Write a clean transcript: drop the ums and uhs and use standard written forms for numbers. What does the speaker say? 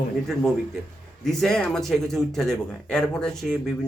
নিটন ভৌমিকদের দিছে, আমার সে কিছু উঠা যাবো। এরপরে সে বিভিন্ন।